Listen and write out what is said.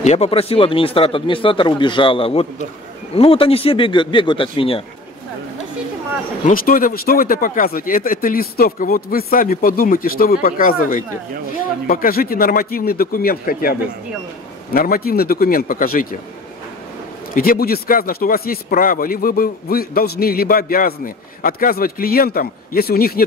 Я попросил администратора, администратор убежала. Вот, ну вот они все бегают от меня. Носите масочку. Ну что вы это показываете? Это листовка. Вот вы сами подумайте, что вы показываете. Покажите нормативный документ хотя бы. Нормативный документ покажите. Где будет сказано, что у вас есть право, либо вы должны, либо обязаны отказывать клиентам, если у них нет.